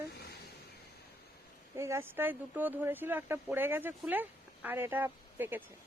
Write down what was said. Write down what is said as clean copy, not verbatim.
এই গাছটায় দুটো ধরেছিল, একটা পড়ে গেছে খুলে, আর এটা পেকেছে।